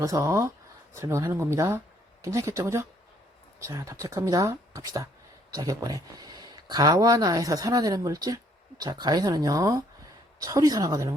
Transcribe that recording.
들어서 설명을 하는 겁니다. 괜찮겠죠? 그죠? 자, 답 체크합니다. 갑시다. 자, 격번에 가와 나에서 산화되는 물질. 자, 가에서는요, 철이 산화가 되는.